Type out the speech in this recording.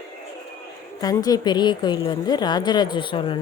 தஞ்சை பெரிய கோயில் வந்து ராஜராஜ சோழன்.